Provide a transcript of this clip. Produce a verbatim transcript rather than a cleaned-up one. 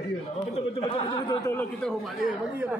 Betul betul betul betul betul betul, kita hormat dia. Bagi.